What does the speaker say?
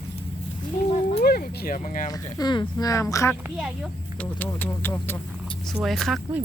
โอ้ย เขียมางามแท้ งามคัก เบี้ยอยู่ โทษ โทษ โทษ โทษ โทษ สวยคัก